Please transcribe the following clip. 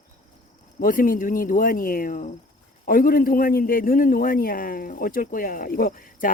머슴이 눈이 노안이에요. 얼굴은 동안인데 눈은 노안이야. 어쩔 거야. 이거 자.